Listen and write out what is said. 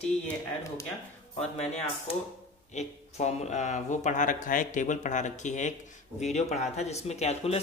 ये ऐड हो गया। और मैंने आपको एक फॉर्म वो पढ़ा रखा है, एक टेबल पढ़ा रखी है, एक वीडियो पढ़ा था जिसमें कैलकुलस।